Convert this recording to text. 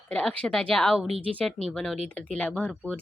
तर अक्षताच्या आवडीची चटणी बनवली, तर तिला भरपूर.